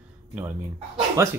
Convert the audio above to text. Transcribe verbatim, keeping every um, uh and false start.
You know what I mean? Bless you.